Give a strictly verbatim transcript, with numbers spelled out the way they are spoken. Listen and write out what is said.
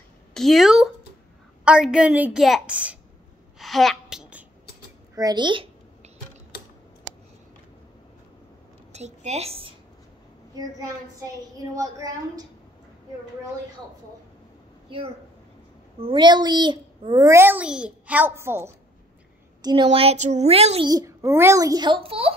You are gonna get happy. Ready? Take this. Your ground, say, you know what, ground? You're really helpful. You're really, really helpful. Do you know why it's really, really helpful?